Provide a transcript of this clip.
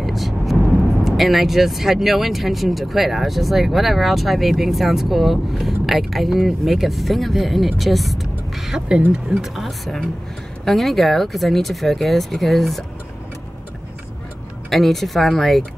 And I just had no intention to quit. I was just like, whatever, I'll try vaping, sounds cool. I didn't make a thing of it, and it just happened. It's awesome. I'm gonna go because I need to focus, because I need to find like